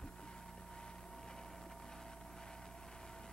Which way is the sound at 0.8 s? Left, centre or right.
Centre.